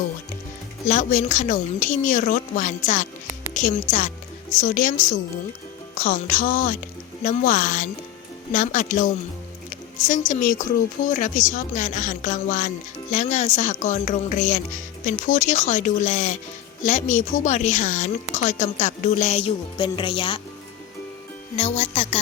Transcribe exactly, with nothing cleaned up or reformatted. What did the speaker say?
ชน์ ละเว้นขนมที่มีรสหวานจัด เค็มจัด โซเดียมสูง ของทอด น้ำหวาน น้ำอัดลม ซึ่งจะมีครูผู้รับผิดชอบงานอาหารกลางวัน และงานสหกรณ์โรงเรียน เป็นผู้ที่คอยดูแล และมีผู้บริหารคอยกำกับดูแลอยู่เป็นระยะ นวัตกรรม